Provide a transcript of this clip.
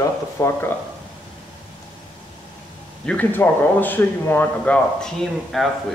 Shut the fuck up. You can talk all the shit you want about team athlete.